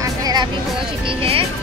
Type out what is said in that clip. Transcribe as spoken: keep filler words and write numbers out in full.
अंधेरा भी हो चुकी है।